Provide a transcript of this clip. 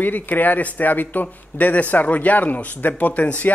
Y crear este hábito de desarrollarnos, de potenciar.